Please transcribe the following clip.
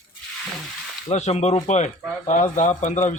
चला 100 रुपये, 5, 10, 15, 20.